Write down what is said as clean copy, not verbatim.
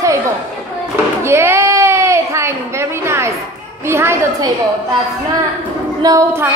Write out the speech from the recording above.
Table. Yeah, Thành, very nice. Behind the table. That's not. No, Thắng.